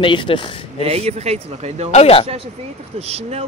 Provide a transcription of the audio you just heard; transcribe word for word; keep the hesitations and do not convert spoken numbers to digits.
Nee, je vergeet er nog één. De Oh ja. honderdzesenveertig, de snel.